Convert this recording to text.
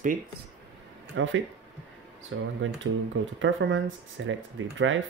Speeds of it. So I'm going to go to performance, select the drive.